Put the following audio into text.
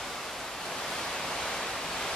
(no speech)